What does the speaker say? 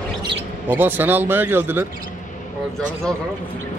Baba, seni almaya geldiler. Canı sağ olsun.